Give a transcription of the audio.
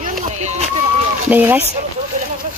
Đây guys.